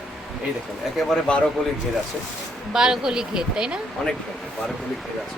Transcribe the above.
এই দেখেন, একেবারে 12 কলি ঘের আছে। 12 কলি ঘের, তাই না? অনেক ঘের, 12 কলি ঘের আছে।